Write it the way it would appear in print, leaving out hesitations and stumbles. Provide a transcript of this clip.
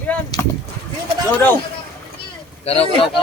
Go daw. Karaw, karaw.